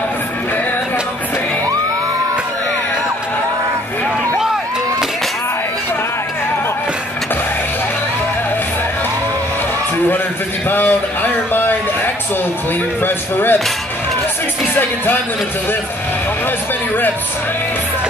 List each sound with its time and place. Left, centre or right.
10.7 s a sound: left
13.0 s speech: left
14.7 s speech: left
16.4 s speech: left